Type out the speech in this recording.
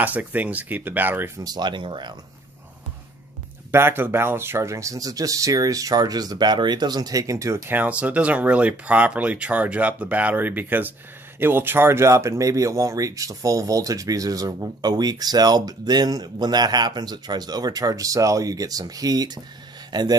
Plastic things to keep the battery from sliding around. Back to the balance charging, since it just series charges the battery, it doesn't take into account, so it doesn't really properly charge up the battery because it will charge up and maybe it won't reach the full voltage because there's a weak cell. But then when that happens, it tries to overcharge the cell, you get some heat, and then